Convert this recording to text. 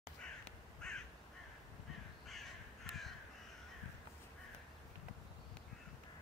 (no speech)